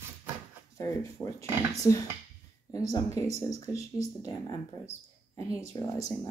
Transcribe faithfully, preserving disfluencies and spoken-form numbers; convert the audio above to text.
third, fourth chance in some cases, 'cause she's the damn Empress, and he's realizing that.